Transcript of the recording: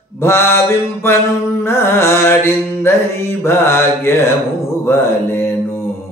భావింపనున్నాడిందరి భాగ్యము వలెను.